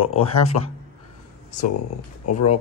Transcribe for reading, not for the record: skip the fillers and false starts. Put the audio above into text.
Or have lah. So overall.